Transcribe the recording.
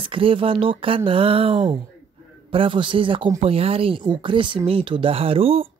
Inscreva no canal para vocês acompanharem o crescimento da Haru.